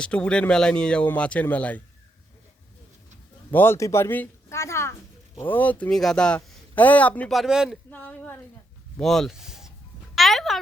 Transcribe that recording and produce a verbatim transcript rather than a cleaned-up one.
কেষ্টপুরের মেলায় নিয়ে যাবো, মাছের মেলায়। বল, তুই পারবি? গাধা। ও, তুমি গাদা। এই, আপনি পারবেন? না, আমি পারি না। বল। আমি।